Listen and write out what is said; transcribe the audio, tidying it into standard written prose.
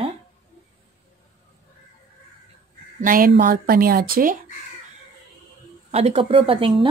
9 mark பண்ணியாச்சு. அதுக்கப்புறம் பார்த்தீங்கன்னா